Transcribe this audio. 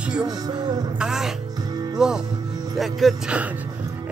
I love that good times.